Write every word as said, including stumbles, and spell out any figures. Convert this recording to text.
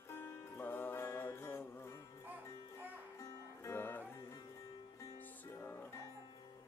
Madhava Radhe Shyam.